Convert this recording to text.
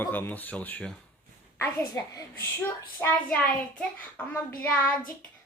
Bakalım nasıl çalışıyor. Arkadaşlar, şu şarj aleti ama birazcık.